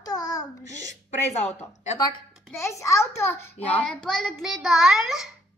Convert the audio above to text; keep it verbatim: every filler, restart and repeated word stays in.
Šprej za avto, je tako? Brez avto, Ja. eh, pol gledal.